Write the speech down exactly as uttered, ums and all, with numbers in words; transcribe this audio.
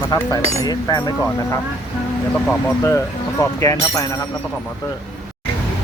นะครับ ใส่แบบนี้แต้มไว้ก่อนนะครับ เดี๋ยวประกอบมอเตอร์ ประกอบแกนเข้าไปนะครับ แล้วประกอบมอเตอร์